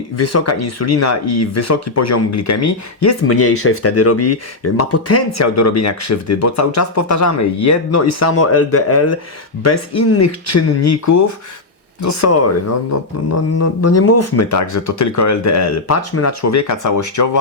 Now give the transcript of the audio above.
Wysoka insulina i wysoki poziom glikemii jest mniejsze, wtedy ma potencjał do robienia krzywdy, bo cały czas powtarzamy, jedno i samo LDL bez innych czynników, no sorry, no nie mówmy tak, że to tylko LDL. Patrzmy na człowieka całościowo.